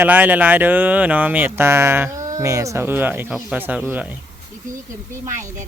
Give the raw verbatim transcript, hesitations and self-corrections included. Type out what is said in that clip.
หลายๆหลายๆเด้อเนาะเมตตาแม่สาวเอื้อยครอบครัวสาวเอื้อย พิธีขึ้นปีใหม่เด้.